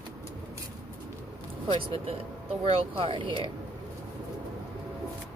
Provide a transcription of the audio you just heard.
Of course, with the World card here.